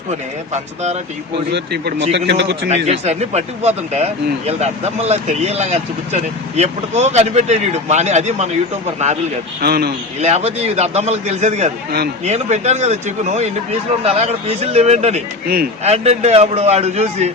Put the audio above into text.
కొని పంచదార, టీ పొడి, టీ పొడి మొత్తం కింద కూర్చుని నగ్గెట్స్ అన్ని పట్టుకుపోతుంటే వీళ్ళ అద్దమ్మల్లా తెయ్యేలాగా కూర్చొని ఎప్పటికో కనిపెట్టాడు వీడు. అది మన యూట్యూబర్ నాబిల్ గారు. అవును. లేకపోతే ఇది అద్దమ్మలకి తెలిసేది కాదు. నేను పెట్టాను కదా చికెను, ఇన్ని పీసులు ఉండాలి, అక్కడ పీసులు లేవేంటని. అంటే అప్పుడు వాడు చూసి.